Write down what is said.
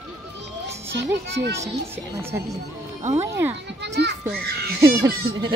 ཞ་ལེ་བྱེད་ཞ་ལེ་བྱེད་མ་ཞ་ལེ་བྱེད། ཨོ་ཡ། འགྲིག་སོང་།